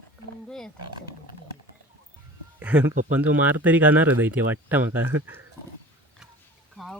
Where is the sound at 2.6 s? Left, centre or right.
Right.